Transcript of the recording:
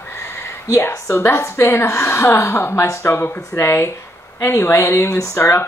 Yeah, so that's been my struggle for today. Anyway, I didn't even start off.